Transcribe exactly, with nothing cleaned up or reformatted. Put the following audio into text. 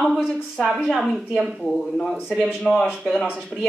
Há uma coisa que se sabe, e já há muito tempo, sabemos nós pela nossa experiência,